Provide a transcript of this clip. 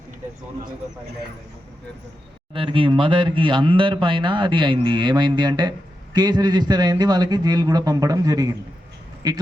100 रुपये का फाइन है, वो प्रिपेयर करो. ఫాదర్కి, మదర్కి, అందరి పైన అది అయింది. ఏమైంది అంటే కేసు రిజిస్టర్ అయింది, వాళ్ళకి జైలు కూడా పంపడం జరిగింది.